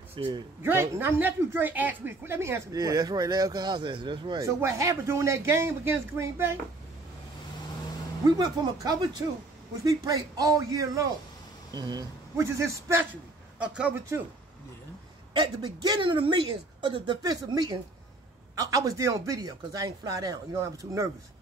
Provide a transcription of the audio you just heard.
Yeah. Dre, my nephew Dre asked me, let me answer the question. Yeah, that's right. Let Uncle House answer. That's right. So what happened during that game against Green Bay? We went from a cover two, which we played all year long, which is his specialty, a cover two. Yeah. At the beginning of the meetings, of the defensive meetings, I was there on video because I ain't fly down. You know, I was too nervous.